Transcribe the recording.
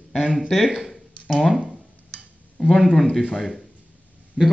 and take on 125.